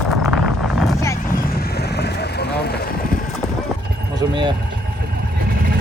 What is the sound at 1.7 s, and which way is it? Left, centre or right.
Vehicle, left.